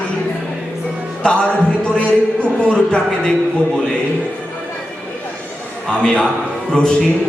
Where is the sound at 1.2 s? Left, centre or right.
Centre.